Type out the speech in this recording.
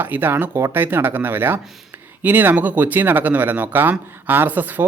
ഇതാണ് കോട്ടയത്ത് നടക്കുന്ന വില. ഇനി നമുക്ക് കൊച്ചിയിൽ നടക്കുന്ന വില നോക്കാം. RSS 4.